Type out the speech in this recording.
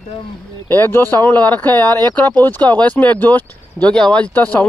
एक जो साउंड लगा रखा है यार, एक पहुंच का होगा इसमें एग्जॉस्ट, जो कि आवाज़ इतना साउंड।